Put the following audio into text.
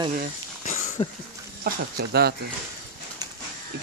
Așa câteodată.